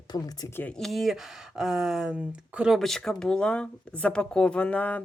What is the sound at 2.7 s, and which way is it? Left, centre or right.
Speech, centre.